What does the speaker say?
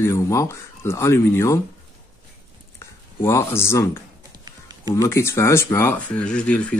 اللي هما الالومنيوم والزنك، وما كيتفاعلش مع جوج ديال.